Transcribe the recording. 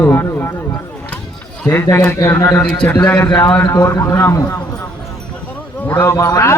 Stage దగ్గరికి ఉన్నటువంటి చెట్టు దగ్గరికి రావాలని కోరుకుంటున్నాము. మూడవ బహుమతి.